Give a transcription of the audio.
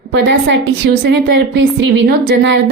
पदासाठी शिवसेनेतर्फे श्री विनोद जनार्दन.